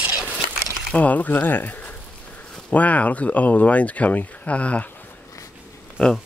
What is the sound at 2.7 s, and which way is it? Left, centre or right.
Speech, left.